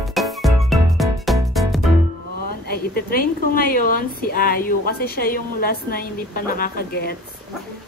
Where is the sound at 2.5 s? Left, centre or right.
Left.